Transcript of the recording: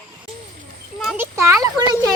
എന്റെ കാല് ഫുള്ള്.